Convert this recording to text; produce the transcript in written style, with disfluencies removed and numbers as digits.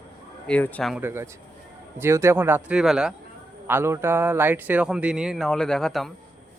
এই হচ্ছে আঙুরের গাছ। যেহেতু এখন রাত্রিবেলা, আলোটা লাইট সেরকম দিইনি, না হলে দেখাতাম।